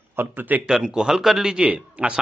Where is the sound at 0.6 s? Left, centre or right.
Centre.